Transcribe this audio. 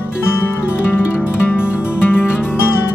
(no speech)